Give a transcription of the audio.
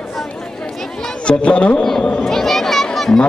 చెట్లను.